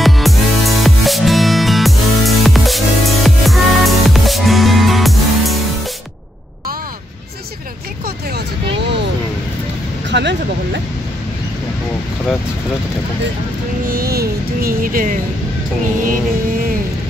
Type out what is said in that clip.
아, 스시 그냥 테이크아웃 해가지고 가면서 먹을래? 뭐 그래도 되고. 둥이 이름, 둥이 이름.